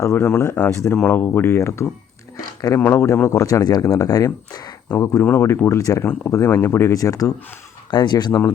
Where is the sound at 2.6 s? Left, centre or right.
Left.